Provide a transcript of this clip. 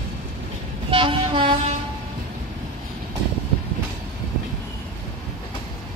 (no speech)